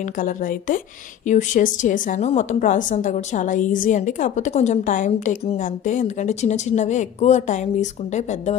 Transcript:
Colour అయితే use చేసి చేశాను. మొత్తం ప్రాసెస్ అంతా కూడా చాలా ఈజీ అండి. కాకపోతే కొంచెం టైం టేకింగ్ అంతే, ఎందుకంటే చిన్న చిన్నవే ఎక్కువ టైం తీసుకుంటే పెద్దవి.